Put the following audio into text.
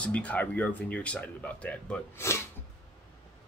To be Kyrie Irving. You're excited about that. But